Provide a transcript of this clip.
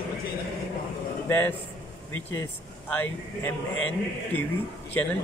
Best, which is IMN TV channel.